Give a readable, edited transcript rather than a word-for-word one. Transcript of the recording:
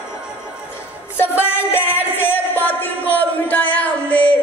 सफ़ाई दहर से बातिल को मिटाया हमने।